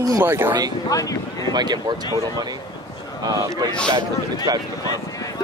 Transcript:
My God. We might get more total money, but it's bad for the club.